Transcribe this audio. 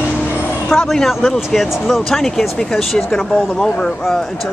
Probably not little kids, little tiny kids, because she's going to bowl them over until